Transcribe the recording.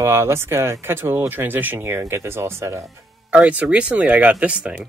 Let's cut to a little transition here and get this all set up. Alright, so recently I got this thing.